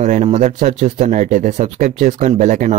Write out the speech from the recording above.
ఎవరైనా మొదటిసారి చూస్తున్నట్టయితే సబ్స్క్రైబ్ చేసుకొని బెల్ ఐకాన్.